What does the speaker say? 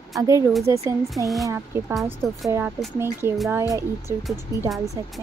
अगर रोज़ एसेंस नहीं है आपके पास तो फिर आप इसमें केवड़ा या ईथर कुछ भी डाल सकते हैं।